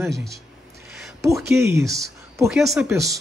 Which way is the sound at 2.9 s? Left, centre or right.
Centre.